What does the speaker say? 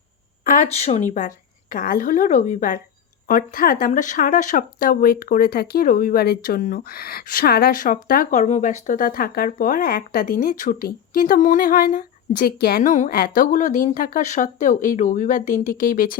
আজ শনিবার, কাল হলো রবিবার, অর্থাৎ আমরা সারা সপ্তাহ ওয়েট করে থাকি রবিবারের জন্য। সারা সপ্তাহ কর্মব্যস্ততা থাকার পর একটা দিনে ছুটি, কিন্তু মনে হয় না যে কেন এতগুলো দিন থাকার সত্ত্বেও এই রবিবার দিনটিকেই বেছে।